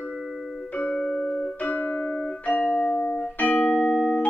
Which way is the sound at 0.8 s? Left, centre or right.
Centre.